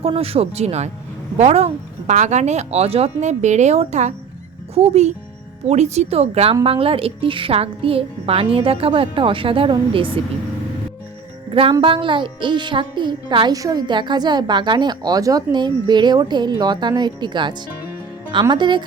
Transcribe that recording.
কোনো সবজি নয়, বরং বাগানে অযত্নে বেড়ে ওঠা খুবই পরিচিত গ্রাম বাংলার একটি শাক দিয়ে বানিয়ে দেখাবো একটা অসাধারণ রেসিপি। গ্রাম বাংলায় এই শাকটি প্রায়শই দেখা যায় বাগানে অযত্নে বেড়ে ওঠে লতানো একটি গাছ। আমাদের।